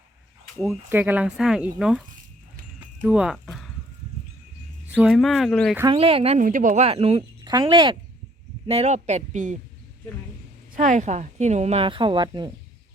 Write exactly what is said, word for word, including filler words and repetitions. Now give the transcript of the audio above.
โอ้แกกำลังสร้างอีกเนาะ ดูอะ สวยมากเลยครั้งแรกนะหนูจะบอกว่าหนูครั้งแรก ในรอบแปดปี ใช่ไหม ใช่ค่ะ ที่หนูมาเข้าวัดนี้